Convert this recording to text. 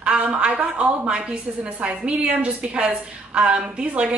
I got all of my pieces in a size medium just because these leggings